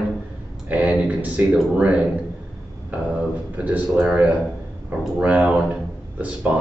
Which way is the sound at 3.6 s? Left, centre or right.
Centre.